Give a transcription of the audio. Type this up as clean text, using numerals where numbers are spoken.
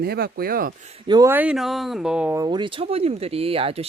해봤고요. 요 아이는 뭐 우리 초보님들이 아주